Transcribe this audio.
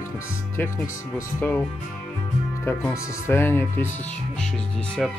Technics бы стоил в таком состоянии тысяч 60.